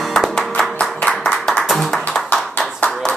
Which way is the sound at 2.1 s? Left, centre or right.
Left.